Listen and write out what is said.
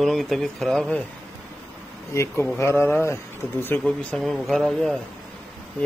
दोनों की तबीयत खराब है, एक को बुखार आ रहा है तो दूसरे को भी संग में बुखार आ गया है। ये।